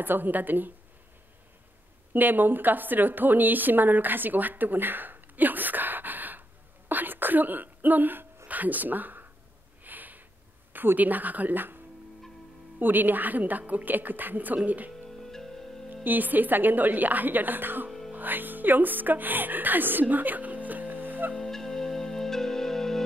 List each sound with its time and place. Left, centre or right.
0.0 s a woman's voice: right
2.1 s a woman's voice: right
6.9 s throat clearing: right
8.5 s speech: right
9.8 s a sound: right
10.7 s a woman's voice: right
15.2 s music: centre
15.9 s a woman's voice: right
21.4 s music: centre